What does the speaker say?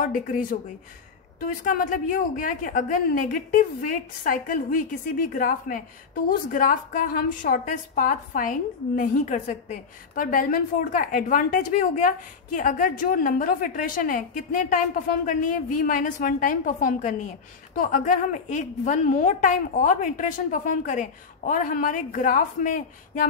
और डिक्रीज हो गई। तो इसका मतलब ये हो गया कि अगर negative weight cycle हुई किसी भी ग्राफ में तो उस ग्राफ का हम shortest path find नहीं कर सकते। पर बेलमैन फोर्ड का एडवांटेज भी हो गया कि अगर जो number of iteration है कितने टाइम परफॉर्म करनी है, v -1 time perform करनी है, तो अगर हम एक one more time और इटरेशन परफॉर्म करें और हमारे ग्राफ में या